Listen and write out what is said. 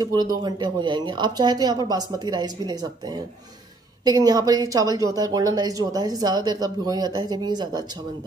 पूरे 2 घंटे हो जाएंगे। आप चाहे तो यहाँ पर बासमती राइस भी ले सकते हैं, लेकिन यहाँ पर ये चावल जो होता है, गोल्डन राइस जो होता है, इसे ज़्यादा देर तक भिगोया जाता है जब ये ज़्यादा अच्छा बनता है।